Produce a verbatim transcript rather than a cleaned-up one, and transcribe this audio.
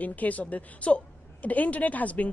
In case of this. So the internet has been.